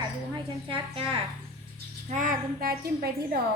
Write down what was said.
ดูให้ชัดๆค่ะ ค่ะคุณตาจิ้มไปที่ดอก